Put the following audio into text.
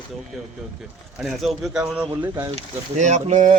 Okay okay okay आणि ह्याचा उपयोग काय होणार बोलले, काय करतो? हे आपलं.